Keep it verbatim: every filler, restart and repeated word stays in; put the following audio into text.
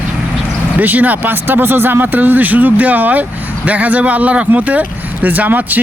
বেশি না, পাঁচটা বছর জামাতের যদি সুযোগ দেওয়া হয়, দেখা যাবে আল্লাহ রহমতে যে জামাত।